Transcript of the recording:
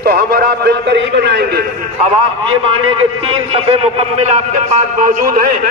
तो हम और आप मिलकर ही बनाएंगे। अब आप ये माने कि 3 सफ़े मुकम्मल आपके पास मौजूद हैं।